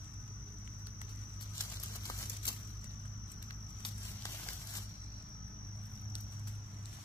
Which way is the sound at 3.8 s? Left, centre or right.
Centre.